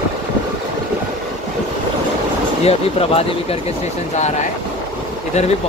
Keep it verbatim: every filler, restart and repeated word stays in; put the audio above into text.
ये अभी प्रभा देवी करके स्टेशन आ रहा है। इधर भी।